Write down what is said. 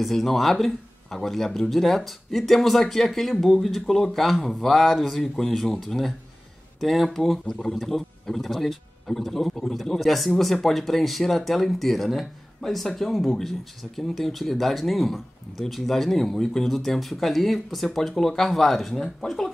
Ele não abre, agora ele abriu direto. E temos aqui aquele bug de colocar vários ícones juntos, né? Tempo. E assim você pode preencher a tela inteira, né? Mas isso aqui é um bug, gente. Isso aqui não tem utilidade nenhuma. Não tem utilidade nenhuma. O ícone do tempo fica ali, você pode colocar vários, né? Pode colocar.